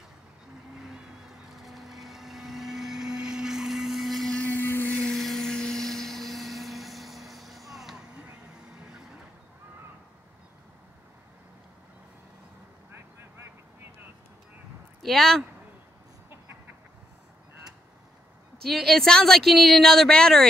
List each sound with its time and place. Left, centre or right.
0.7 s vehicle: centre
4.4 s blender: left
5.1 s a sound: centre
15.0 s speech: centre
18.6 s speech: centre